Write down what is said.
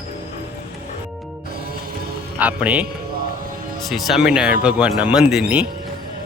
આપણે શ્રી સ્વામિનારાયણ ભગવાનના મંદિરની.